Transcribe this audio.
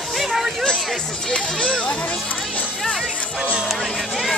Hey, how are you? It's nice to see you too. Yeah.